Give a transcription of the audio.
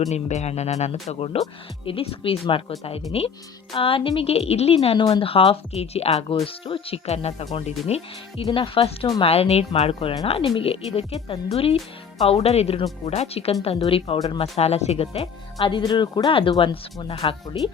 ನಿಂಬೆಹಣ್ಣನ್ನು ನಾನು ತಗೊಂಡು ಇಲ್ಲಿ ಸ್ಕ್ವೀಸ್ ಮಾಡ್ಕೋತಾ ಇದ್ದೀನಿ. ನಿಮಗೆ ಇಲ್ಲಿ ನಾನು ಒಂದು ಹಾಫ್ ಕೆಜಿ ಆಗುವಷ್ಟು ಚಿಕನ್ನ ತಗೊಂಡಿದ್ದೀನಿ. ಇದನ್ನು ಫಸ್ಟು ಮ್ಯಾರಿನೇಟ್ ಮಾಡ್ಕೊಳ್ಳೋಣ. ನಿಮಗೆ ಇದಕ್ಕೆ ತಂದೂರಿ ಪೌಡರ್ ಇದ್ರೂ ಕೂಡ, ಚಿಕನ್ ತಂದೂರಿ ಪೌಡರ್ ಮಸಾಲ ಸಿಗುತ್ತೆ, ಅದಿದ್ರೂ ಕೂಡ ಅದು ಒಂದು ಸ್ಪೂನ್ ಹಾಕ್ಕೊಳ್ಳಿ.